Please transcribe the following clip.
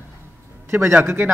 Thế bây giờ cứ cái nào.